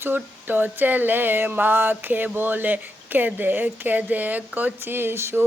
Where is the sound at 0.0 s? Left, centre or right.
Right.